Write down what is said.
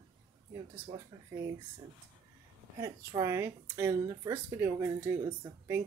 You know, just wash my face and pat it dry. And the first video we're going to do is the bank.